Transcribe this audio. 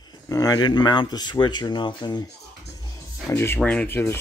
I didn't mount the switch or nothing. I just ran it to the